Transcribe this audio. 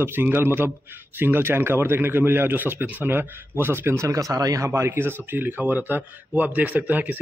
Single मतलब single चैन cover देखने को मिल जाएगा। जो सस्पेंशन है वो सस्पेंशन का सारा यहाँ बारीकी से सब चीज़ लिखा हुआ रहता है, वो आप देख सकते हैं। किसी।